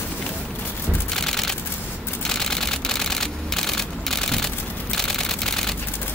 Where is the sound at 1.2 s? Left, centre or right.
Centre.